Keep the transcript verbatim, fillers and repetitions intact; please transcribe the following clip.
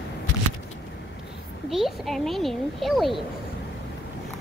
These are my new Heelys.